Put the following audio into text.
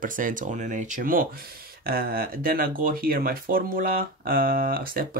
On an HMO. Then I go here my formula, step by